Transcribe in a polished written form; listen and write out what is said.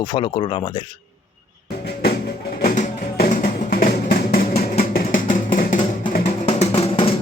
Follow করুন আমাদের।